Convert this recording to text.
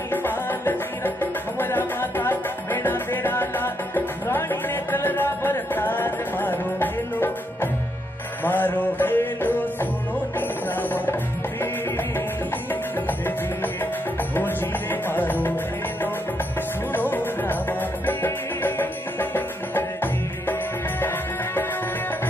माल जीरा हमरा माता मेणा तेरा लाल रानी ने तलरा भरतार मारो हेलो सुनो नी रामा पीर जी, ओ जी रे मारो हेलो सुनो रामा पीर जी।